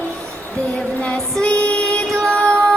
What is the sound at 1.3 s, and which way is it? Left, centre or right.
Music, centre.